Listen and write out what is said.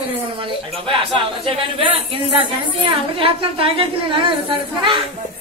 అయ్య బాబాయ్, అసలు అల్లరి చేయగా నువ్వే. ఇందాక నుంచి అల్లరి చేస్తాను, తాగేసి నేను.